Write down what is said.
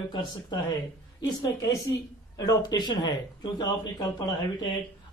कर सकता है, इसमें कैसी एडॉप्टेशन है, क्योंकि आपने कल पढ़ा हैबिटेट।